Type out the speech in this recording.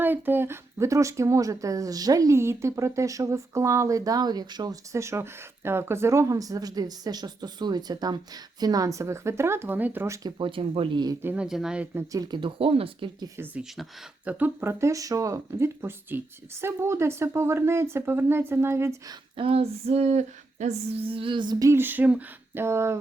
Ви трошки можете жаліти про те, що ви вклали. Да? От якщо все, що козирогам завжди все, що стосується там фінансових витрат, вони трошки потім боліють. Іноді навіть не тільки духовно, скільки фізично. То тут про те, що відпустіть. Все буде, все повернеться, повернеться навіть з більшим.